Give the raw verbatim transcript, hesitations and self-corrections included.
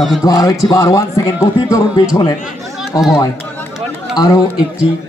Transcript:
কিন্তু আরো একটি বার ওয়ান সেকেন্ড গতির দরুন বিট হলেন অভয়। আরো একটি।